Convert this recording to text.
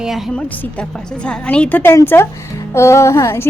हे आहे मग सीताफळाचं झाड आणि इथं त्यांचं हां.